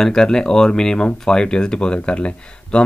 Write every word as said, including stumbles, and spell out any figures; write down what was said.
कर लें और minimum five days deposit कर लें। तो हम।